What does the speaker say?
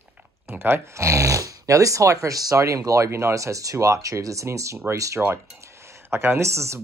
Okay. Now this high pressure sodium globe, you notice, has two arc tubes. It's an instant restrike. Okay, and this is